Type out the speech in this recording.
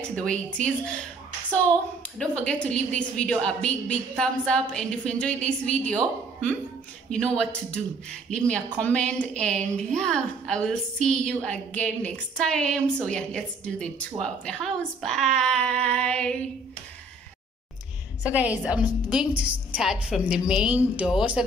The way it is. So don't forget to leave this video a big, big thumbs up, and if you enjoyed this video, you know what to do. Leave me a comment, and yeah, I will see you again next time. So yeah, let's do the tour of the house. Bye. So guys, I'm going to start from the main door. So